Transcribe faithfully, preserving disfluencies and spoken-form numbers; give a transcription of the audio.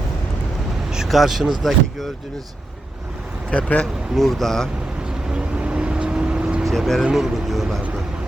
Şu karşınızdaki gördüğünüz tepe Nur Dağı. Cebeli Nur mu diyorlardı.